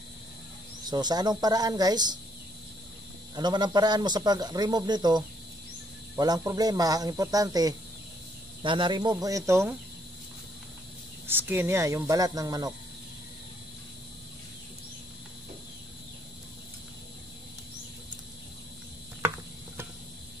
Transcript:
So sa anong paraan guys? Ano man ang paraan mo sa pag-remove nito, walang problema. Ang importante na na-remove mo itong skin niya, yung balat ng manok.